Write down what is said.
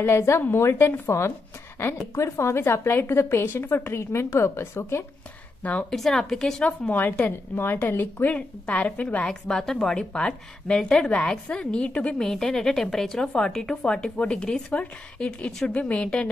As a molten form, and liquid form is applied to the patient for treatment purpose. Okay. Now it's an application of molten liquid paraffin wax bath on body part. Melted wax need to be maintained at a temperature of 40 to 44 degrees for it should be maintained.